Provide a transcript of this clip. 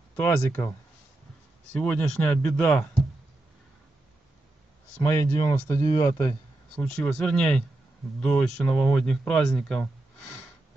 Тазиков. Сегодняшняя беда с моей 99-й случилась, вернее, до еще новогодних праздников.